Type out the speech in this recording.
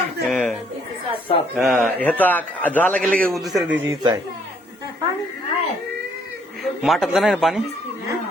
हा, ह्याचा झाला गेले की दुसऱ्या दिवशी हीच आहे. माठातलं नाही ना पाणी?